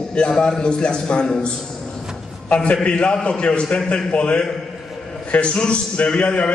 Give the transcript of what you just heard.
Lavarnos las manos. Ante Pilato, que ostenta el poder, Jesús debía de haber